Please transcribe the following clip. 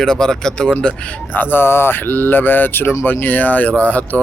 ബറക്കത്ത് കൊണ്ട് അതാ എല്ലാ ബാച്ചിലും ഭംഗിയായി റാഹത്തോടെ.